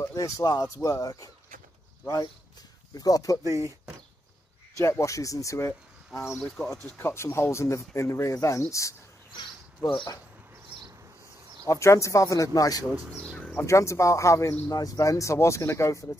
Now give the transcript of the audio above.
But this lad's work, right? We've got to put the jet washes into it, and we've got to just cut some holes in the rear vents. But I've dreamt of having a nice hood. I've dreamt about having nice vents. I was going to go for the